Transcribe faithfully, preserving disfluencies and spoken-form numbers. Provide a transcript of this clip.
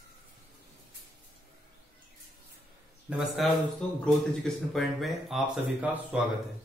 नमस्कार दोस्तों, growth education point में आप सभी का स्वागत है।